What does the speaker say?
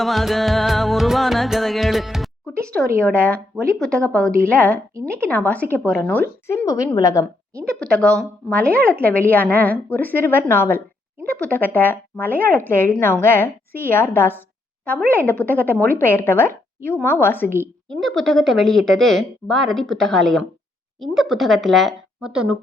உருவான கதைகள். குட்டி ஸ்டோரியோட ஒலி புத்தக பகுதியில் இன்னைக்கு நான் வாசிக்க போகிற நூல் சிம்புவின் உலகம். இந்த புத்தகம் மலையாளத்தில் வெளியான ஒரு சிறுவர் நாவல். இந்த புத்தகத்தை மலையாளத்தில் எழுதினவங்க CR Das. தமிழில் இந்த புத்தகத்தை மொழிபெயர்த்தவர் யூமா வாசுகி. இந்த புத்தகத்தை வெளியிட்டது பாரதி புத்தகாலயம். இந்த புத்தகத்தில் மொத்தம்